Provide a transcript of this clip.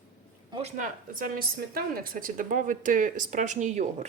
Можна замість сметани, кстати, додати справжній йогурт.